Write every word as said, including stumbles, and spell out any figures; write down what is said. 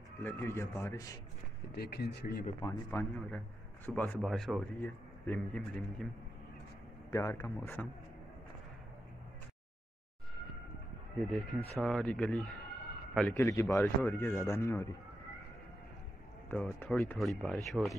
लगी हुई है बारिश। ये देखें सीढ़ियों पे पानी पानी हो रहा है। सुबह से बारिश हो रही है, रिमझिम रिमझिम, प्यार का मौसम। ये देखें सारी गली हल्की हल्की बारिश हो रही है, ज़्यादा नहीं हो रही, तो थोड़ी थोड़ी बारिश हो रही।